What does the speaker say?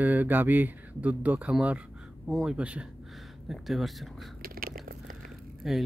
গাভী দুগ্ধ খামার ওই পাশে দেখতে পাচ্ছেন। এই।